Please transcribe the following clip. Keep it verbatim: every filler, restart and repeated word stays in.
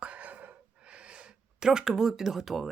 Трошки були підготовлені.